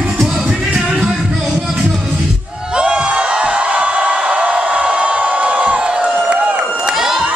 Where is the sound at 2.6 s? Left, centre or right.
Centre.